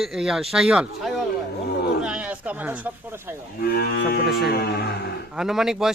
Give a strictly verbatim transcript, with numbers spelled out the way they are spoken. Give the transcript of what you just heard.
ইয়া, শাহিওয়াল। সাইওয়াল ভাই, অন্য গরু নাই আজকে আমাদের, সব করে সাইওয়াল। সবকটা শাহিওয়াল। আনুমানিক বয়স?